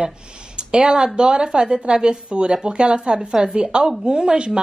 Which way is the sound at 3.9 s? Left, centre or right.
Centre.